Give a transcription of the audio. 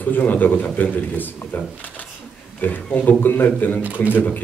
소중하다고 답변 드리겠습니다. 네, 홍보 끝날 때는 금세 바뀌.